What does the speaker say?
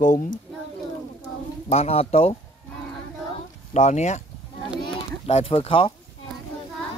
ង្គំបានអត់ទោសដល់អ្នកដែលធ្វើខុស។